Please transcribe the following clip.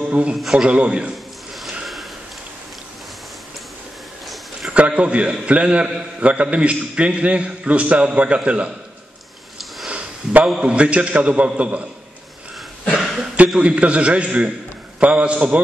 W Chorzelowie. W Krakowie plener w Akademii Sztuk Pięknych plus Teatr Bagatela. Bałtów, wycieczka do Bałtowa. Tytuł imprezy rzeźby Pałac Oboru.